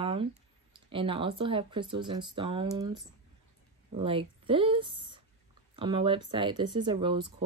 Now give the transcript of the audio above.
And I also have crystals and stones like this on my website. This is a rose